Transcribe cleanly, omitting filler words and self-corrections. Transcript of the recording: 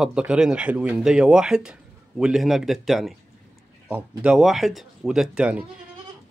الذكرين الحلوين، ده واحد واللي هناك ده الثاني، ده واحد وده الثاني.